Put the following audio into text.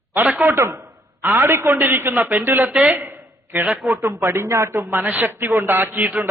വടക്കോട്ടും ആടിക്കൊണ്ടിരിക്കുന്ന പെൻഡുലത്തെ കിഴക്കോട്ടും പടിഞ്ഞാട്ടും മനഃശക്തി കൊണ്ടാക്കിയിട്ടുണ്ട്.